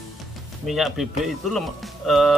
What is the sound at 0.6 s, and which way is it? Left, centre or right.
Speech, centre.